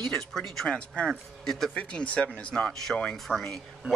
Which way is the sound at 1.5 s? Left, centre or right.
Centre.